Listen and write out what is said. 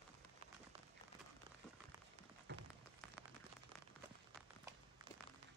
(no speech)